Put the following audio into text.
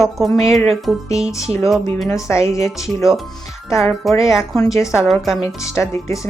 রকমের কুর্তিই ছিল, বিভিন্ন সাইজের ছিল। তারপরে এখন যে সালোয়ার কামিজটা দেখতেছেন,